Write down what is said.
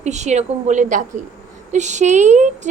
পিসি এরকম বলে ডাকি। তো সেই।